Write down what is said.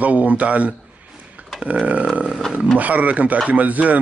الضوء نتاع المحرك نتاع climatiseur.